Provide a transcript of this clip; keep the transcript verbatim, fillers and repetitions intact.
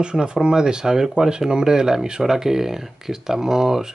Una forma de saber cuál es el nombre de la emisora que, que estamos.